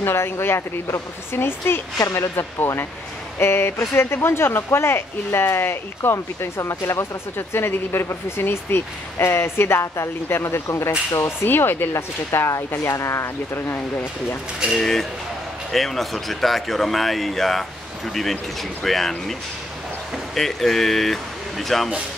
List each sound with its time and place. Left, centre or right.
0.0 s speech: left
11.2 s speech: left
11.9 s speech: left
14.8 s speech: centre
20.3 s speech: centre